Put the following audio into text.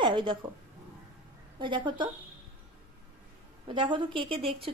ওই দেখো, ওই দেখো তো, ওই দেখো তো কে কে দেখছো।